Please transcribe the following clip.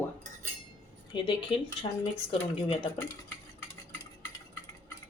हे देखील छान मिक्स करून घेऊयात आपण.